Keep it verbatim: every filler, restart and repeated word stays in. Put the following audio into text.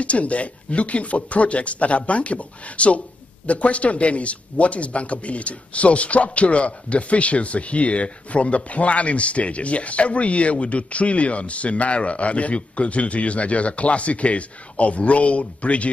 Sitting there looking for projects that are bankable. So the question then is, what is bankability? So structural deficiency here from the planning stages. Yes. Every year we do trillions in Naira, and yeah. if you continue to use Nigeria as a classic case of road, bridges,